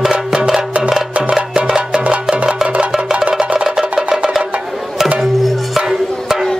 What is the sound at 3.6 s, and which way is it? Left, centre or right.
Music, centre.